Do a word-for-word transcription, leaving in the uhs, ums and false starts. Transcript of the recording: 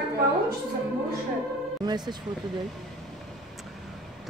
Получится, будешь это. Message for today.